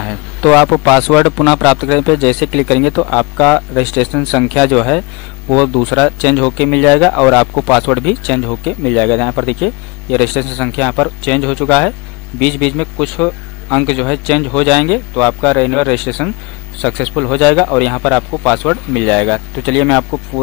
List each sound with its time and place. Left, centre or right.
0.0 s speech: centre